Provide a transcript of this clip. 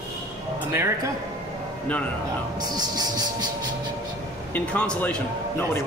America? No. In consolation, nobody.